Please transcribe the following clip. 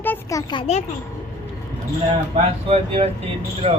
બસ કાકા દેખાય. હમણાં 5-6 દિવસથી મિત્રો.